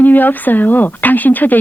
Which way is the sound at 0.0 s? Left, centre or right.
Left.